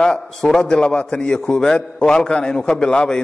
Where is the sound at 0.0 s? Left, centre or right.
Centre.